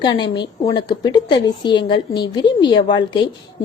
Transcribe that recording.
கணமே உனக்கு பிடித்த விஷயங்கள், நீ விரும்பிய வாழ்க்கை.